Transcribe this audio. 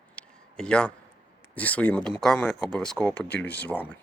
Я зі своїми думками обов'язково поділюсь з вами.